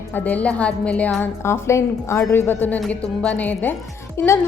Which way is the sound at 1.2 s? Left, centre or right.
Left.